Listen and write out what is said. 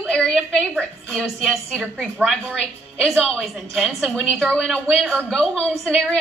Area favorites. The OCS Cedar Creek rivalry is always intense, and when you throw in a win or go home scenario,